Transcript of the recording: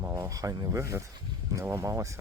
Мала охайний вигляд, не ламалася.